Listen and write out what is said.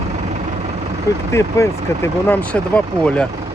Пекти, пирскати, бо нам ще два поля.